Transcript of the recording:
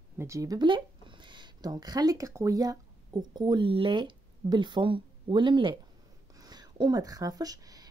ما تجيب بلا. Donc خليك قوية وقول لا بالفم والملاء، وما تخافش.